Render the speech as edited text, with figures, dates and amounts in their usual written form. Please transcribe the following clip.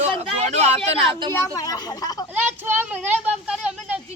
ગોડો આવતો ને આવતો મને તો એટલે 6 મહિના બંધ કર્યો અમે નથી.